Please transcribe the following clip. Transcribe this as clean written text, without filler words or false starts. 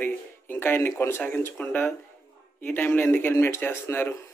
ఇంకా ఆయన్ని కొనసాగించకుండా ఈ టైంలో ఎందుకు ఎలిమినేట్ చేస్తున్నారు?